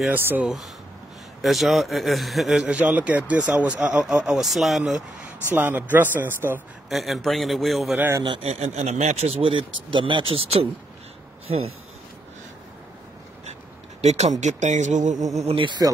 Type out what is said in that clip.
Yeah, so as y'all look at this, I was sliding a dresser and stuff and bringing it way over there, and a mattress with it, the mattress too. They come get things when they feel.